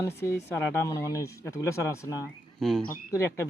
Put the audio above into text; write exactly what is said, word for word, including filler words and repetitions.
সেই চারাটা মনে করেন এতগুলো চারা আছে না, হুম। হট করে একটা।